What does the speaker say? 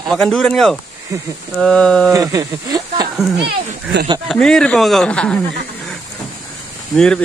Makan durian kau? Mirip sama kau. Mirip.